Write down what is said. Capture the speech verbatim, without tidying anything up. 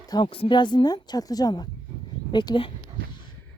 Tamam kızım, biraz dinlen. Çatlayacağım bak. Bekle.